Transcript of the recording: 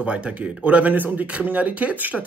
weitergeht. Oder wenn es um die Kriminalitätsstatistik